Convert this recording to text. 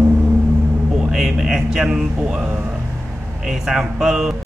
ពួក ABS ចិនពួក A37។